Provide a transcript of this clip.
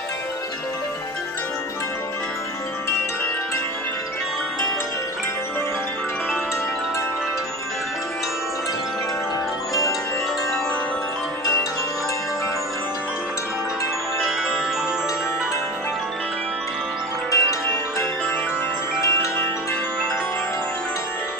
(no speech)